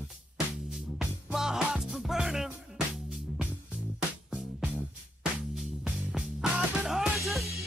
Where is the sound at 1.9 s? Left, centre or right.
Centre.